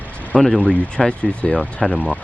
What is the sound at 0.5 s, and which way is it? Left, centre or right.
Speech, left.